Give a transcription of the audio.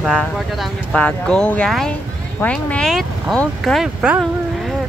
Và cô gái quán nét. Ok bro.